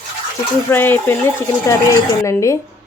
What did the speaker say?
Chicken fry అయిపోయింది, chicken curry అయిపోయిందండి.